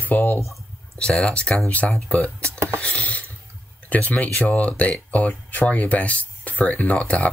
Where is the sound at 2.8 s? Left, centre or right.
Left.